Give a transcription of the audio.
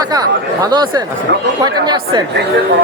কাকা ভালো আছেন? কয়টা নিয়ে আসছেন?